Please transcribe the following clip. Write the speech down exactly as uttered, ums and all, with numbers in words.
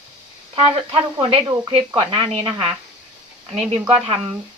ถ้าถ้าทุกคนได้ดูคลิปก่อนหน้านี้นะคะ อันนี้บิมก็ทำ